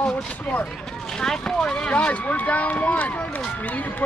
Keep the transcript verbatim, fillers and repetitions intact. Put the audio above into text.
Oh, what's the score? Five four then. Guys, we're down one. We need to put.